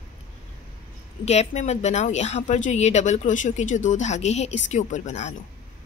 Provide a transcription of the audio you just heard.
Gap में मत बनाओ, यहाँ पर जो ये डबल क्रोशो के जो दो धागे हैं इसके ऊपर बना लो।